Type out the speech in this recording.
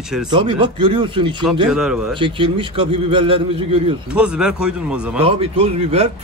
İçerisinde. Tabii bak görüyorsun içinde. Kapyalar var. Çekilmiş kapya biberlerimizi görüyorsun. Toz biber koydun mu o zaman? Tabii toz biber.